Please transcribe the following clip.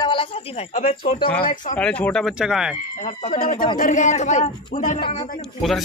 वाला साथी भाई। अबे छोटा वाला एक साथी। अरे छोटा बच्चा कहाँ है? छोटा बच्चा उधर गया था भाई, उधर। उधर।